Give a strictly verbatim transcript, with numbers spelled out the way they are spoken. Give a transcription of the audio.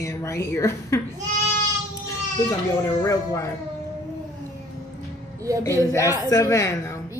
Right here. He's gonna be over there real quiet. Yeah, and that's Savannah.